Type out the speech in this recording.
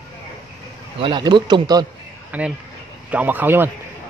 Gọi là cái bước trùng tên. Anh em chọn mật khẩu cho mình.